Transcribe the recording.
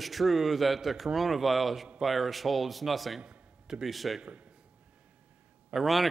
True that the coronavirus holds nothing to be sacred. Ironically,